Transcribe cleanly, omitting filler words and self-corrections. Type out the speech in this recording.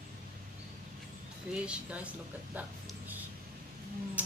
Fish, guys, look at that fish.